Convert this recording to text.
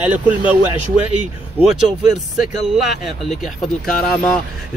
على كل ما هو عشوائي وتوفير السكن اللائق اللي كيحفظ الكرامة.